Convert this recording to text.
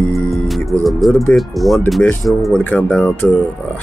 was a little bit one-dimensional when it comes down to